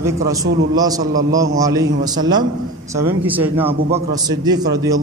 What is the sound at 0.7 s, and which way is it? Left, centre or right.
A man's voice, centre.